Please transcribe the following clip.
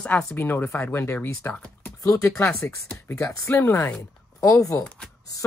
Ask to be notified when they restock. Flutie Classics. We got slimline, oval,